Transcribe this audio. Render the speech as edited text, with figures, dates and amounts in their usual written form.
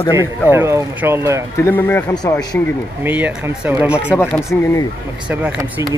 جميل. حلو قوي ما شاء الله يعني. تلم 125 جنيه. 125. يبقى مكسبها 50 جنيه. مكسبها 50 جنيه.